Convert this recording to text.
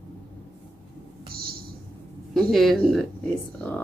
Ayan, guys. Oh.